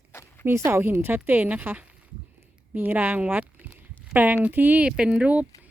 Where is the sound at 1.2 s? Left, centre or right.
Right.